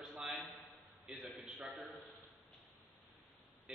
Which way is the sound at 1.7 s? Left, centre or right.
Centre.